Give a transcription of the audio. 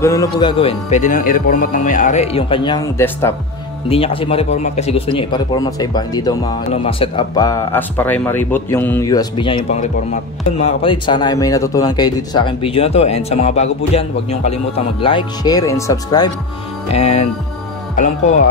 Ganun lang po gagawin. Pwede nang i-reformat ng may-ari yung kanyang desktop. Hindi niya kasi ma-reformat kasi gusto niya ipa-reformat sa iba. Hindi daw ma-set up as primary boot yung USB niya, yung pang-reformat. Mga kapatid, sana ay may natutunan kayo dito sa aking video na to. And sa mga bago po dyan, huwag niyong kalimutan mag-like, share, and subscribe. And alam ko,